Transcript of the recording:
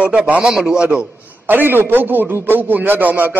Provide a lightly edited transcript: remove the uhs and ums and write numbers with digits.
အတွက် ဘာမှမလိုအပ်တော့။ အဲ့ဒီလို ပုဂ္ဂိုလ်ထူးပုဂ္ဂိုလ်မြတ်တော်မှာ